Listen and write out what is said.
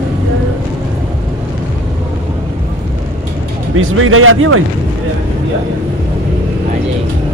20 रुपये की दही आती है भाई?